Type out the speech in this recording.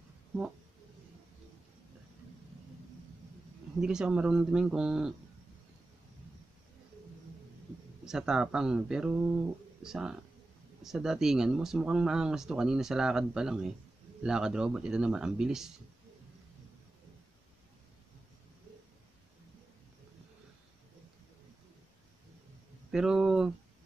Hindi kasi ako marunong tumingin kung sa tapang, pero sa datingan mo, mukhang maangas to kanina sa lakad pa lang eh. Lakad robot, ito naman ang bilis. Pero